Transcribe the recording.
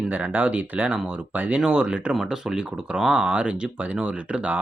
இந்த ரெண்டாவது ஈத்தில் நம்ம ஒரு 11 லிட்டர் மட்டும் சொல்லி கொடுக்குறோம். 6 5 11 லிட்டர்.